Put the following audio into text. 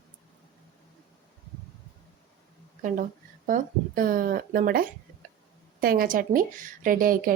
കണ്ടോ? അപ്പോൾ നമ്മുടെ തേങ്ങാ ചട്നി റെഡി ആയി.